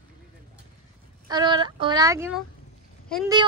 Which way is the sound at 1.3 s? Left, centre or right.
Centre.